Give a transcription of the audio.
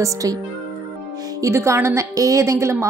ഇത് കാണുന്ന ഏതെങ്കിലും